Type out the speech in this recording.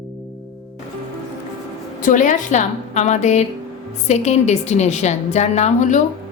চলে আসলাম আমাদের second destination, যার নাম হলো